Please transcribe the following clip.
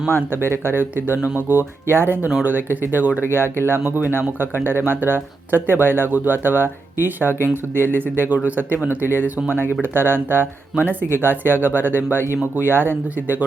ಅಮ್ಮ ಅಂತ ಬೇರೆ ಕರೆಯುತ್ತಿದ್ದನು. ಮಗು ಯಾರೆಂದು ನೋಡೋದಕ್ಕೆ ಸಿದ್ದೇಗೌಡರಿಗೆ ಆಗಿಲ್ಲ. ಮಗುವಿನ ಮುಖ ಕಂಡರೆ ಮಾತ್ರ ಸತ್ಯ ಬಯಲಾಗುವುದು ಅಥವಾ ಈ ಶಾಕಿಂಗ್ ಸುದ್ದಿಯಲ್ಲಿ ಸಿದ್ದೇಗೌಡರು ಸತ್ಯವನ್ನು ತಿಳಿಯದೆ ಸುಮ್ಮನಾಗಿ ಬಿಡ್ತಾರಾ ಅಂತ ಮನಸ್ಸಿಗೆ ಘಾಸಿಯಾಗಬಾರದೆಂಬ ಈ ಮಗು ಯಾರೆಂದು ಸಿದ್ದೇಗೌಡ.